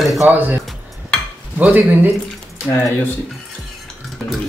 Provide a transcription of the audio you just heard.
Le cose. Voti quindi? Io sì.